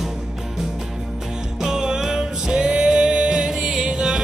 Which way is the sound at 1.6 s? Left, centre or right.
Centre.